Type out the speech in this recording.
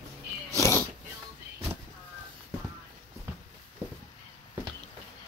Is building her bond. And.